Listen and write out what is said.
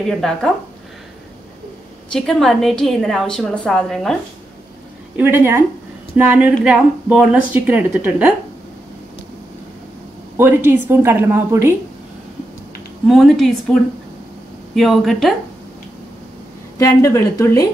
ഉണ്ടാക്കാം. Chicken marinate ചെയ്യുന്നതിന് ആവശ്യമുള്ള സാധനങ്ങൾ ഇവിടെ ഞാൻ 400 gram boneless chicken എടുത്തിട്ടുണ്ട്. 1 ടീസ്പൂൺ കടലമാവ് പൊടി, 3 ടീസ്പൂൺ യോഗട്ട്, 2 വെളുത്തുള്ളി.